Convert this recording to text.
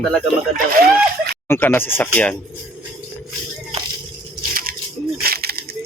Talaga magandang ano. Ang ka na sasakyan.